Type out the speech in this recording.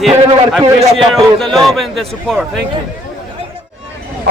Here. I appreciate all the love and the support. Thank you.